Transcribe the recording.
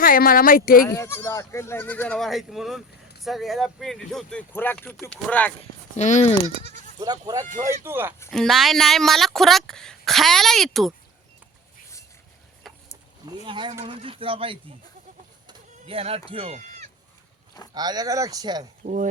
आहे, मला माहिती आहे की. अरे तुला अक्कल नाही, मी जनावर आहेत म्हणून सगळ्याला पेंड ठेवतोय, खुराक ठेवतोय, खुराक. तुला खुराक ठेवा येतो का? नाही नाही, मला खुराक खायला येतो. मी आहे म्हणून चित्रा पाहिजे घेणार ठेव. आल्या का लक्षात? होय.